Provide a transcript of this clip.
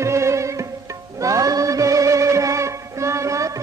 বাউলের এক।